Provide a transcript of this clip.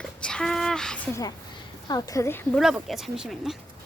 차, 세상에. 아, 어떡하지? 물어볼게요. 잠시만요.